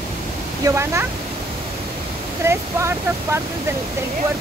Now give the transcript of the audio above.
Giovanna, tres cuartas partes del cuerpo.